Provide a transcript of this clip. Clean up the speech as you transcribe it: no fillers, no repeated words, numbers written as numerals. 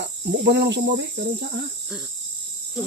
Mo ba na lang sa mo be? Karon sa ha?